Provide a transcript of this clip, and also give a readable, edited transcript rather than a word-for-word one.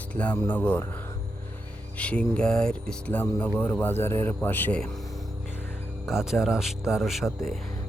ইসলামনগর, সিংগাইর ইসলামনগর বাজারের পাশে কাঁচা রাস্তার সাথে।